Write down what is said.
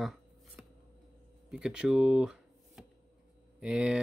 Pikachu. And